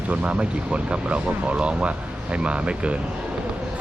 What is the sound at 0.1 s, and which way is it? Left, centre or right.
Speech, right.